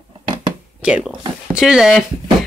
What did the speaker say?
There we go. Two there.